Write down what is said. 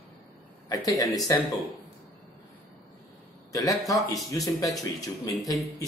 I take an example. The laptop is using battery to maintain